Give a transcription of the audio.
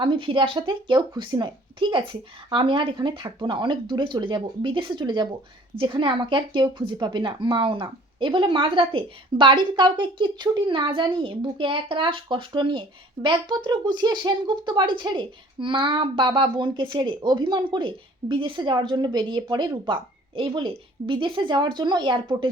আমি ফিরে আসাতে কেউ খুশি নয়। ঠিক আছে, আমি আর এখানে থাকবো না, অনেক দূরে চলে যাব, বিদেশে চলে যাব, যেখানে আমাকে আর কেউ খুঁজে পাবে না, মাও না। এই বলে মাঝরাতে বাড়ির কাউকে কিচ্ছুটি না জানিয়ে বুকে একরাশ কষ্ট নিয়ে ব্যাগপত্র গুছিয়ে সেনগুপ্ত বাড়ি ছেড়ে, মা বাবা বোনকে ছেড়ে অভিমান করে বিদেশে যাওয়ার জন্য বেরিয়ে পড়ে রূপা। এই বলে বিদেশে যাওয়ার জন্য এয়ারপোর্টে।